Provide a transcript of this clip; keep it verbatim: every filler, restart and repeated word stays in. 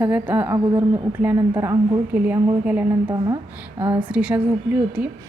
सगळ्यात अगोदर मी उठल्यानंतर आंघोळ केली. आंघोळ केल्यानंतर ना श्रीषा झोपली होती.